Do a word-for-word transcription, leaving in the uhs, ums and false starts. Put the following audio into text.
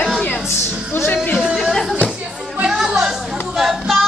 Слушай песню.